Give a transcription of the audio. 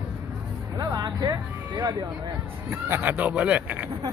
મતલબ આંખે રેવા દેવાનું એમ. તો ભલે.